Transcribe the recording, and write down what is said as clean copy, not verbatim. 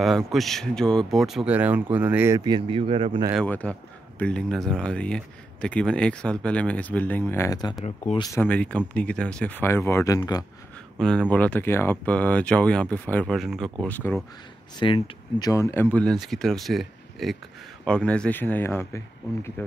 कुछ जो बोट्स वगैरह हैं उनको उन्होंने Airbnb वगैरह बनाया हुआ था। बिल्डिंग नज़र आ रही है। तकरीबन एक साल पहले मैं इस बिल्डिंग में आया था। मेरा कोर्स था मेरी कंपनी की तरफ से फायर वार्डन का। उन्होंने बोला था कि आप जाओ यहाँ पे फायर वार्डन का कोर्स करो। Saint John ambulance की तरफ से एक ऑर्गेनाइजेशन है यहाँ पे, उनकी तरफ।